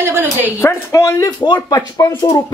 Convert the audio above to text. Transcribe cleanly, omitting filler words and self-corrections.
Available हो जाएगी। Friends only for 5500 रुपए।